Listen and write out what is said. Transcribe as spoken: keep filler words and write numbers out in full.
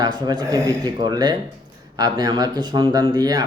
আশেপাশে কেউ বিক্রি করলে আপনি আমাকে সন্ধান দিয়ে।